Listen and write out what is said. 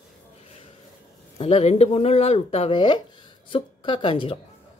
நல்லா 2-3 நாள் விட்டாவே சுக்கா காஞ்சிரும்.